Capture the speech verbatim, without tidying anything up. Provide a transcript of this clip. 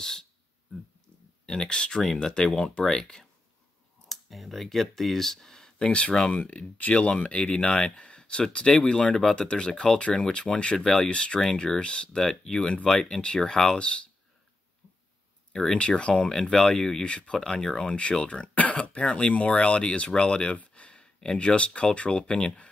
An extreme that they won't break. And I get these things from Gillum eighty-nine. So today we learned about that there's a culture in which one should value strangers that you invite into your house or into your home, and value you should put on your own children. Apparently morality is relative and just cultural opinion.